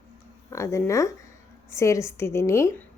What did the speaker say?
ಅದನ್ನು ಸೇರಿಸ್ತಿದ್ದೀನಿ.